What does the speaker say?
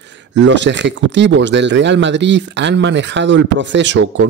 Los ejecutivos del Real Madrid han manejado el proceso con